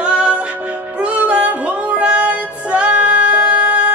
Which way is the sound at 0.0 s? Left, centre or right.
Centre.